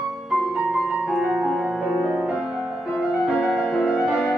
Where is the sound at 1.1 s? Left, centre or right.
Centre.